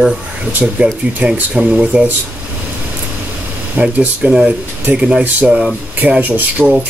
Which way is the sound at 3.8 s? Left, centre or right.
Right.